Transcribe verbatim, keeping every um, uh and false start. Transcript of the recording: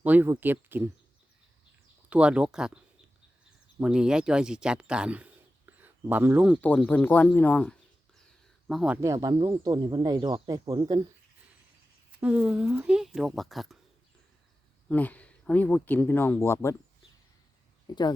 บ่มีผู้เก็บกิน ทั่วดกคัก มื้อนี้ยายจอยสิจัดการ บำรุงต้นเพิ่นก่อนพี่น้อง มาหอดแล้วบำรุงต้นให้เพิ่นได้ดอกได้ผลกัน เอ้ยดอกบักคัก นี่เขามีผู้กินพี่น้องบวบเบิด ยายจอย